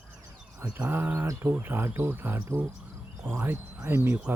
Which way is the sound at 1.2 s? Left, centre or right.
Right.